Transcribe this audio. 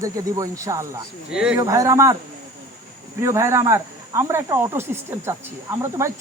দিব ইনশাআল্লাহ। প্রিয় ভাইরা আমার, আমরা একটা অটো সিস্টেম চাচ্ছি। আমরা তো ভাই।